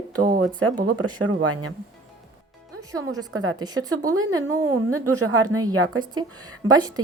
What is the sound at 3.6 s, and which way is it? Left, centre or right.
Speech, centre.